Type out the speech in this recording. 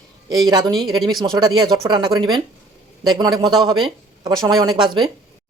এই রাঁধুনি রেডিমিক্স মশলাটা দিয়ে ঝটফট রান্না করে নেবেন, দেখবেন অনেক মজাও হবে, আবার সময় অনেক বাঁচবে।